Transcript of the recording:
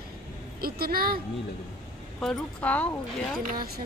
इतना करू का हो गया? इतना।